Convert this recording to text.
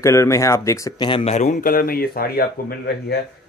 Colour में है, आप देख सकते हैं मैरून कलर में ये साड़ी आपको मिल रही है।